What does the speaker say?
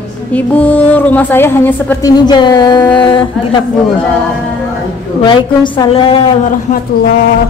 Ibu, rumah saya hanya seperti ini aja di dapur. Waalaikumsalam warahmatullahi.